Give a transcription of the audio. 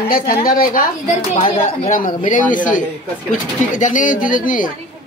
अंदर ठंडा रहेगा, बाहर गर्म रहेगा। मेरे भी ऐसी है। कुछ ठीक नहीं, जरूरत नहीं है।